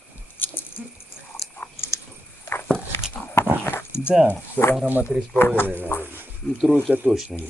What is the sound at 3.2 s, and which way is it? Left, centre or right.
Biting, left.